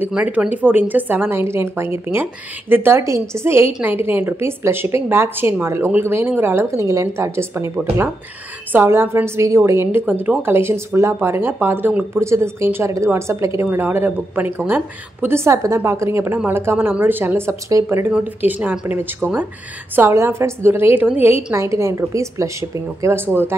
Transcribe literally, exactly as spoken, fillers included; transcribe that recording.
இதுக்கு முன்னாடி twenty four inches seven ninety நைனுக்கு வாங்கியிருப்பீங்க. இது thirty inches eight ninety nine rupees plus shipping. Back chain model. உங்களுக்கு வேணுங்கிற அளவுக்கு நீங்கள் லென்த் அட்ஜஸ்ட் பண்ணி போட்டுக்கலாம். ஸோ அவ்வளோதான் ஃப்ரெண்ட்ஸ், வீடியோட எண்டுக்கு வந்துட்டோம். கலெக்ஷன்ஸ் ஃபுல்லாக பாருங்கள். பார்த்துட்டு உங்களுக்கு பிடிச்சது ஸ்க்ரீன்ஷாட் எடுத்து வாட்ஸ்அப்பில் கேட்டு உங்களோட ஆர்டரை புக் பண்ணிக்கோங்க. புதுசாக இப்போ தான் பார்க்குறீங்க அப்படின்னா மறக்காமல் நம்மளோட சேனலை சப்ஸ்கிரைப் பண்ணிவிட்டு நோட்டிஃபிகேஷன் ஆன் பண்ணி வச்சுக்கோங்க. ஸோ அவ்வளோதான் ஃப்ரெண்ட்ஸ், இதோட ரேட் வந்து eight ninety nine rupees plus shipping. ஓகேவா? ஸோ.